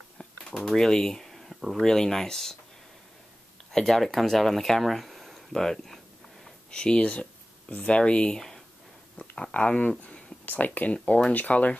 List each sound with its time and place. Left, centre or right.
0.6 s speech: centre
3.7 s speech: centre
6.7 s speech: centre
8.4 s a sound: centre
9.5 s speech: left